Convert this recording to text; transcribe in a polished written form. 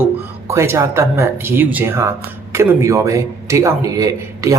ခွဲခြားသတ်မှတ်အရေးယူခြင်းဟာခေတ်မမီတော့ဘဲဒိတ်အောက်နေတဲ့တရား။